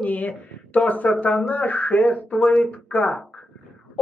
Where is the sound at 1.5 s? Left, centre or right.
Left.